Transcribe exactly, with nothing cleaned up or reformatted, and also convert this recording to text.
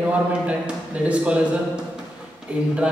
Environment आहे, that is called as a intra.